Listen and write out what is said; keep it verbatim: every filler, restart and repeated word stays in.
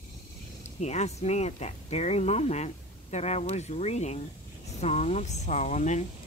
He asked me at that very moment that I was reading Song of Solomon.